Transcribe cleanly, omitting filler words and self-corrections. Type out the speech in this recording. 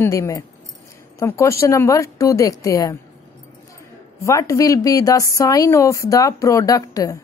Hindi में। तो हम क्वेश्चन नंबर 2 देखते हैं। What will be the sign of the product?